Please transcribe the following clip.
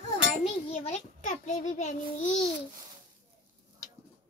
आज मैं ये वाले कपड़े भी पहनूंगी।